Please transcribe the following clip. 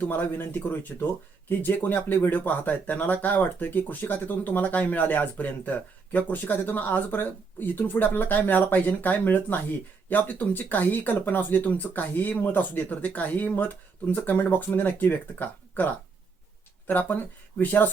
तुम्हाला विनंती करू इच्छितो की जे कोणी आपले व्हिडिओ पाहत आहेत त्यांना काय वाटतं की कृषी खात्यातून तुम्हाला काय मिळाले आजपर्यंत किंवा कृषी खात्यातून आजपर्यंत इथून पुढे आपल्याला काय मिळायला पाहिजे आणि काय मिळत नाही, या बाबतीत तुमची काहीही कल्पना असू दे, तुमचं काहीही मत असू दे, तर ते काहीही मत तुमचं कमेंट बॉक्समध्ये नक्की व्यक्त करा. तर आपण विषयाला.